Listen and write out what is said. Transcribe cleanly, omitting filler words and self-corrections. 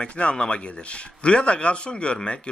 Ne anlama gelir? Rüyada garson görmek.